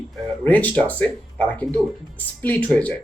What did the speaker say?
রেঞ্জটা আছে তারা কিন্তু স্প্লিট হয়ে যায়।